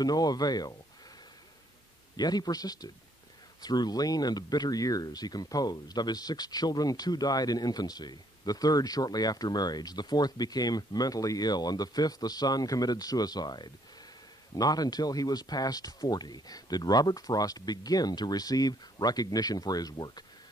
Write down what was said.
No avail. Yet he persisted. Through lean and bitter years he composed. Of his six children, two died in infancy, the third shortly after marriage, the fourth became mentally ill, and the fifth, the son, committed suicide. Not until he was past 40 did Robert Frost begin to receive recognition for his work.